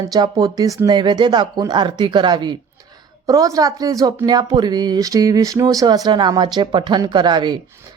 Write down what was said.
पोतीस नैवेद्य दाखवून आरती करावी. रोज रात्री झोपण्यापूर्वी श्री विष्णू सहस्रनामाचे पठण करावे.